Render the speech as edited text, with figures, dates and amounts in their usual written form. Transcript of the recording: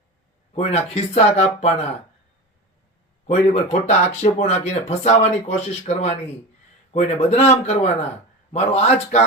કોઈના ખિસ્સા કાપવાના, કોઈની પર ખોટા આક્ષેપો નાખીને ફસાવાની કોશિશ કરવાની, કોઈને બદનામ કરવાના, મારો આ જ કામ.